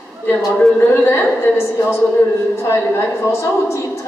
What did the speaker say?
Det var 0-0 det, det vil si altså null feil i begge faser, og 10.